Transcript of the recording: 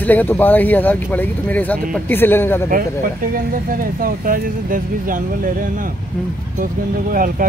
लेंगे तो 12,000 ही की पड़ेगी, तो मेरे हिसाब से पट्टी से लेना ज़्यादा बेहतर रहेगा। पट्टे के अंदर सर ऐसा होता है जैसे 10-20 जानवर ले रहे हैं ना, तो उसके अंदर कोई हल्का।